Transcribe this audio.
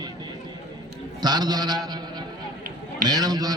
Sir ద్వారా, madam ద్వారా.